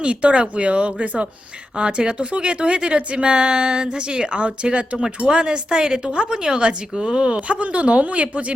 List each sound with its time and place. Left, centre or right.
0.0 s speech: right
7.4 s speech: right